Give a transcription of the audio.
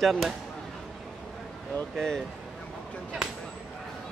ចិនណា។ OK។